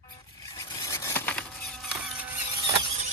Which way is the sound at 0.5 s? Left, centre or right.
Centre.